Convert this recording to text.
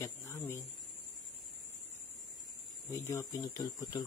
Namin. Medyo pinutol-putol.